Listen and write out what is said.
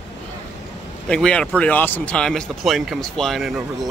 I think we had a pretty awesome time as the plane comes flying in over the